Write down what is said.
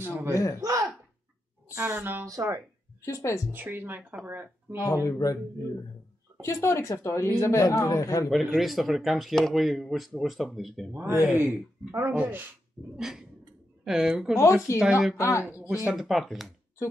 Ναι. What? I don't know. Sorry. Ποιος παίζει; Trees might cover it. Me. Holly red. Ποιος το έριξε αυτό, Ελίζαμπεθ; Α, Ναι, οκ. When Christopher comes here, we stop this game. Why? I don't get it. Because we have to tie Όχι, no, we start the party then.